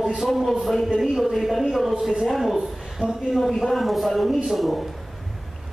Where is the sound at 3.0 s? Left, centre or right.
Right.